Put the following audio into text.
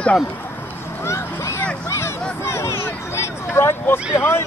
Done. Frank, what's behind?